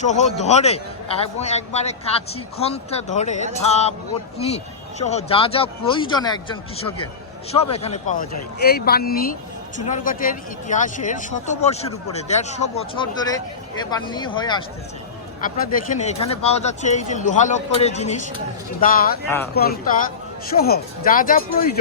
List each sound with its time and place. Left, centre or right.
0.0 s a man's voice: centre